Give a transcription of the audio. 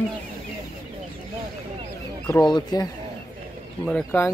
Кролики американські.